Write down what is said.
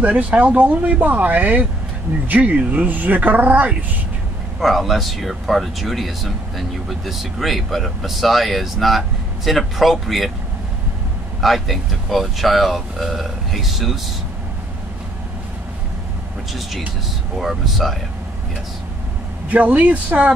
That is held only by Jesus Christ. Well, unless you're part of Judaism, then you would disagree. But if Messiah is not, it's inappropriate, I think, to call a child Jesus, which is Jesus, or Messiah. Yes. Jalisa